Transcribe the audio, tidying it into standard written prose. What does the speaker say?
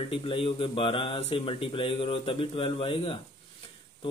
Multiply हो गए, 12 से मल्टीप्लाई करो तभी 12 आएगा। तो।